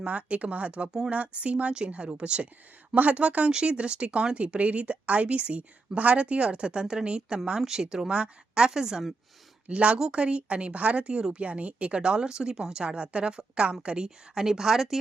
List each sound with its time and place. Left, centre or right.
0.0 s speech: right
2.9 s a woman's voice: right; by 9.1 s centre
9.6 s speech: right; by 14.9 s centre